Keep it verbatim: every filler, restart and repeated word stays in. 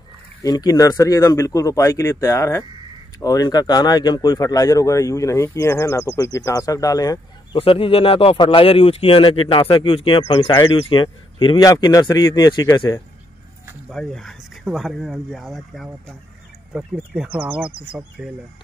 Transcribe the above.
इनकी नर्सरी एकदम बिल्कुल रोपाई के लिए तैयार है और इनका कहना है कि हम कोई फर्टिलाइज़र वगैरह यूज नहीं किए हैं, ना तो कोई कीटनाशक डाले हैं। तो सर जी, जो ना तो आप फर्टिलाइज़र यूज किए हैं, ना कीटनाशक यूज किए हैं, फंगिसाइड यूज किए हैं, फिर भी आपकी नर्सरी इतनी अच्छी कैसे है? भाई इसके बारे में हम ज़्यादा क्या बताएं, प्रकृति के अलावा तो सब फेल है।